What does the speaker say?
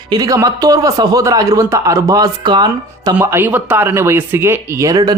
ಇದೀಗ ಮತ್ತೋರ್ವ ಸಹೋದರ ಆಗಿರುವಂತಹ ಅರ್ಬಾಜ್ ಖಾನ್ ತಮ್ಮ 56ನೇ ವಯಸ್ಸಿಗೆ ಎರಡನೇ.